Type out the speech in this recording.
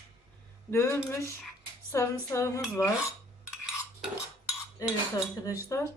Dövülmüş sarımsağımız var. Evet arkadaşlar.